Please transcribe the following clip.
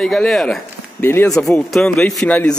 Aí, galera, beleza? Voltando aí, finalizando.